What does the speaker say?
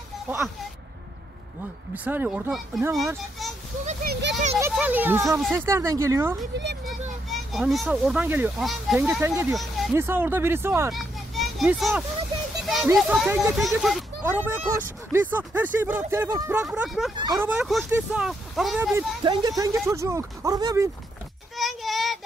Aa. Bir saniye, orada ne var? Baba tenge tenge çalıyor. Nisa, bu ses nereden geliyor? Ne bileyim baba. Aa, Nisa oradan geliyor. Aa, tenge tenge diyor. Nisa, orada birisi var. Nisa. Nisa, tenge tenge çocuk. Arabaya koş. Nisa, her şeyi bırak, telefon bırak bırak bırak. Arabaya koş Nisa. Arabaya bin. Tenge tenge çocuk. Arabaya bin.